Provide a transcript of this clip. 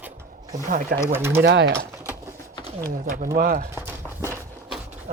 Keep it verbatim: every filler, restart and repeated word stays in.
ผมถ่ายไกลกว่านี้ไม่ได้อะเออแต่เป็นว่า